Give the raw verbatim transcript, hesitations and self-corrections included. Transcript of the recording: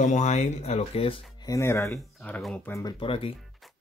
Vamos a ir a lo que es general. Ahora, como pueden ver por aquí.